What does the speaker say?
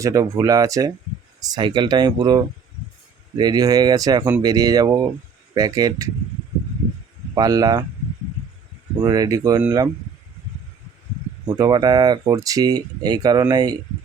ছোটো ভুলা আছে। সাইকেলটা আমি পুরো রেডি হয়ে গেছে, এখন বেরিয়ে যাব। প্যাকেট পাল্লা পুরো রেডি করে নিলাম। হুটোপাটা করছি এই কারণেই।